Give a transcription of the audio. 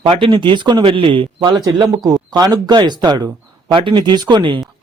వాటిని తీసుకుని వెళ్లి వాళ్ళ చెల్లెమ్మకు కానుకగా ఇస్తాడు. వాటిని తీసుకొని.